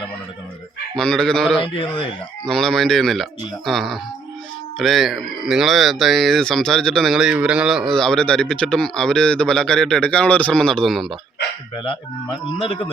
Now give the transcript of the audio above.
മണ്ണെടുക്കുന്നവർ. മണ്ണെടുക്കുന്നവർ mind ചെയ്യുന്നതേ ഇല്ല. നമ്മളെ mind ചെയ്യുന്നില്ല. ഇല്ല. ആ ആ അല്ലേ, നിങ്ങളെ ഇത് സംസാരിച്ചിട്ട് നിങ്ങൾ ഈ വിവരങ്ങൾ അവരെ ധരിപ്പിച്ചിട്ടും അവർ ഇത് ബലാത്കാരിയായിട്ട് എടുക്കാനുള്ള ഒരു ശ്രമം നടത്തുന്നുണ്ടോ? ഇന്നെടുക്കുന്നില്ല.